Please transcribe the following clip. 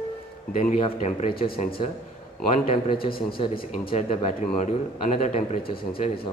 Then we have temperature sensor. One temperature sensor is inside the battery module, another temperature sensor is